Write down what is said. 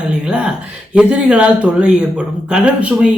இல்லைங்களா? எதிரிகளால் தொல்லை ஏற்படும். கடன் சுமை.